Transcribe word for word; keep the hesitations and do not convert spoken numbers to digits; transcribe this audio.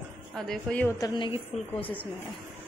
और देखो ये उतरने की फुल कोशिश में है।